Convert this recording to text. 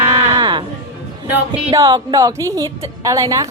ดอกดิน ดอกที่ฮิตอะไรนะ